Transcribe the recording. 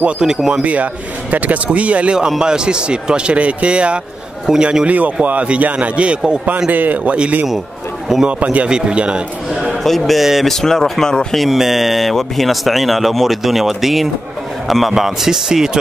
Kuwa tu ni kumwambia katika siku hii ya leo ambayo sisi twasherehekea kunyanyuliwa kwa vijana, je, kwa upande wa elimu mumewapangia vipi vijana wetu? طيب، بسم الله الرحمن الرحيم، وبه نستعين على أمور الدنيا والدين، أما بعد، sisi.